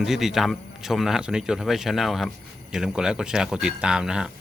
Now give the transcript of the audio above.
ที่ติดตามชมนะฮะสุนิจโจทเว Channel ครับ อย่าลืมกดไลค์กดแชร์กดติดตามนะฮะ